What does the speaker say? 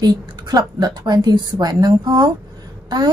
ពី Club The 27 ហ្នឹងផងតែ។